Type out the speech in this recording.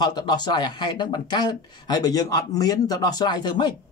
ទៅដោះស្រាយអាហេតុហ្នឹងមិនកើតហើយ។ បើយើងអត់មានទៅដោះស្រាយធ្វើម៉េច?